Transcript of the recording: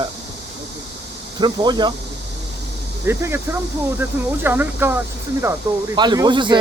트럼프 오죠? 에이펙에 트럼프 대통령 오지 않을까 싶습니다. 또 우리 빨리 모시세요.